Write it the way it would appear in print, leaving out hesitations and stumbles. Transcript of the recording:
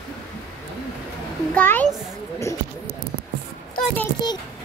Guys तो देखिए।